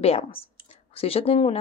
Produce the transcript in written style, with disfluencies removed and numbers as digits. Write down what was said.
Veamos, si yo tengo una